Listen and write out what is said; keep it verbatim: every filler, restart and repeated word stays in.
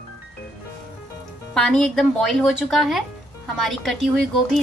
पानी एकदम बॉईल हो चुका है। हमारी कटी हुई गोभी।